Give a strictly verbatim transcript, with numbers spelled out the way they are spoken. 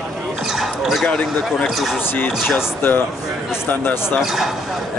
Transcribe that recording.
Regarding the connectors, you see it's just the, the standard stuff.